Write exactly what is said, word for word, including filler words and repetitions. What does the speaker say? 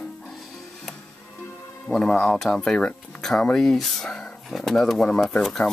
One of my all-time favorite comedies. Another one of my favorite comedies.